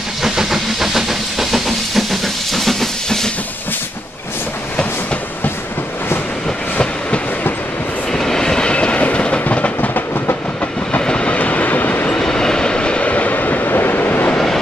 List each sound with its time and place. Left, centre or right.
0.2 s steam: centre
8.1 s train: centre; by 9.8 s left
10.9 s train: left
12.1 s vehicle: centre; by 14.3 s left